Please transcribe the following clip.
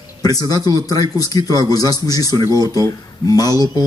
Претседателот Трајковски тоа го заслужи со неговото мало по